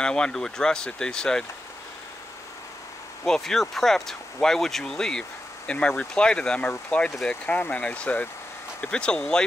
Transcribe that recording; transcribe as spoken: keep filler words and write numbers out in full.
I wanted to address it. They said, well, if you're prepped, why would you leave? In my reply to them, I replied to that comment, I said, if it's a life